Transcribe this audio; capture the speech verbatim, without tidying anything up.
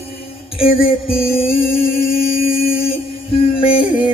que de ti me